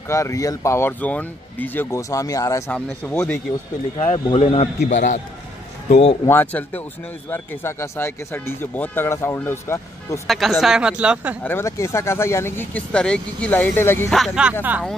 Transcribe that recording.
का real power zone DJ Goswami आ रहा है सामने से, वो देखिए उस पर लिखा है भोलेनाथ की बारात। तो वहाँ चलते, उसने इस बार कैसा कसा है, कैसा डीजे, बहुत तगड़ा साउंड है उसका। तो कसा है मतलब? अरे मतलब कैसा कसा यानी कि किस तरह की लाइटें लगी, किस तरीके का साउंड।